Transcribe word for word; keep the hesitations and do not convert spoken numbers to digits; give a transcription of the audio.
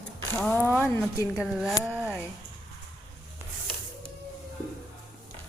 คนมากินกันเลย